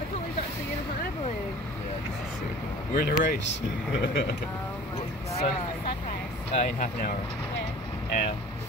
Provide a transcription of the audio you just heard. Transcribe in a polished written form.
I can't believe actually in a hot air balloon. Yeah, this is so cool. We're in a race. Oh my god. Sunrise. In half an hour. Where?